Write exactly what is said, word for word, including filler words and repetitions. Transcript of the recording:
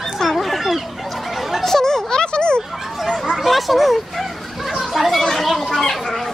Chenille. Era chenille. La chenille.